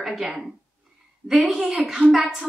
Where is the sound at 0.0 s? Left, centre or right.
Centre.